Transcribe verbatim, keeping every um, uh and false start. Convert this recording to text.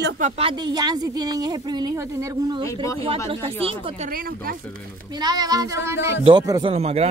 Los papás de Yancy tienen ese privilegio de tener uno, dos, tres, cuatro, hasta cinco terrenos casi. Mira, me vas a hacer un Dos, pero son los más grandes.